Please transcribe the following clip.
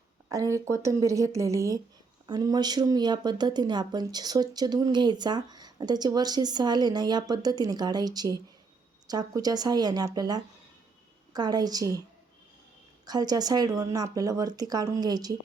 आणि कोथिंबीर घेतलेली आहे. आणि मशरूम या पद्धतीने आपण स्वच्छ धुवून घ्यायचा आणि त्याची वरची साल आहे ना या पद्धतीने काढायची. चाकूच्या साहाय्याने आपल्याला काढायची. खालच्या साईडवरून आपल्याला वरती काढून घ्यायची.